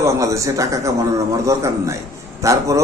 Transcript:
বাংলাদেশে টাকা কামানোর আমার দরকার নাই। তারপরেও।